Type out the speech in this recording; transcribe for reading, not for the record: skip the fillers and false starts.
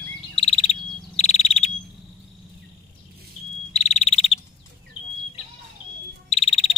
(no speech)